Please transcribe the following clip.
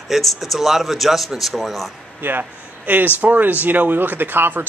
It's a lot of adjustments going on. Yeah. As far as, you know, we look at the conference